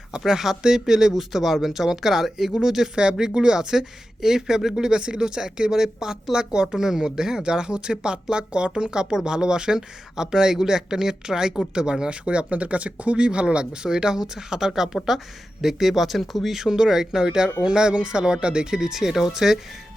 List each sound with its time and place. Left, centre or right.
0.3 s speech: centre
2.9 s speech: right
12.5 s speech: right
13.1 s speech: right
13.9 s speech: right; by 16.6 s centre
16.6 s speech: right
18.7 s speech: centre